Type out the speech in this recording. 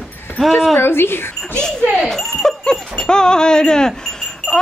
Just Rosie. Jesus! Oh my God.